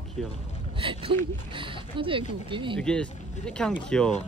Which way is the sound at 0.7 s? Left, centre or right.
Centre.